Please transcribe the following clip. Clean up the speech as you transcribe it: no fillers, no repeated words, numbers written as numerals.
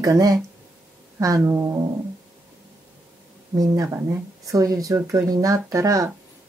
かね、みんながね、そういう状況になったら。